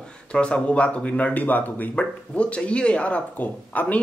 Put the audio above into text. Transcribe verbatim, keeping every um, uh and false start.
थोड़ा सा वो बात हो गई, नर्डी बात हो गई, बट वो चाहिए यार आपको। आप नहीं।